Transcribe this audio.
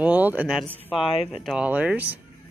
Gold, and that is $5.